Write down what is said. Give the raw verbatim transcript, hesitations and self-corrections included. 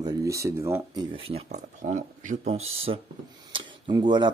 On va lui laisser devant et il va finir par la prendre, je pense. Donc voilà.